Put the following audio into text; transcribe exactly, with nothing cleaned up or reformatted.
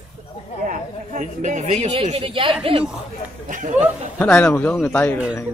Met de vingers tussen. Ở đây là một số người Tây rồi.